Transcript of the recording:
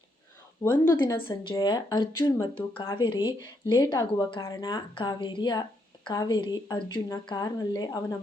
ಒಂದು ದಿನ ಸಂಜೆ ಅರ್ಜುನ್ ಮತ್ತು ಕಾವೇರಿ ಲೇಟ್ ಆಗುವ ಕಾರಣ ಕಾವೇರಿ ಅರ್ಜುನ್ನ ಕಾರ್ನಲ್ಲೇ ಅವನ.